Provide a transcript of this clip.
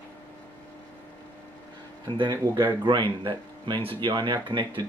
And then it will go green. That means that you are now connected